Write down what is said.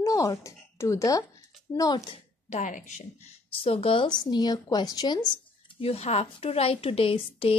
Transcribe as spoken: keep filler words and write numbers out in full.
North, to the north direction. So girls, near questions, you have to write today's date.